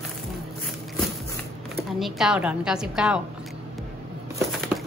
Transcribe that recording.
อันนี้9ดอล99